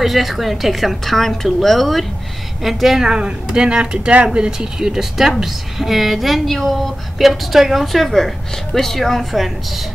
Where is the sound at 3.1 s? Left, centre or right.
Centre.